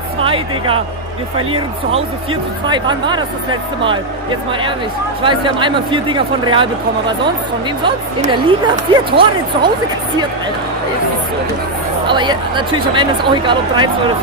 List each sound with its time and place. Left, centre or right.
0.2 s speech: centre
2.7 s speech: centre
7.8 s speech: centre
12.1 s speech: centre